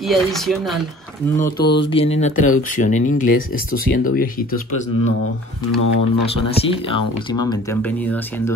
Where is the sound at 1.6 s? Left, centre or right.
Left.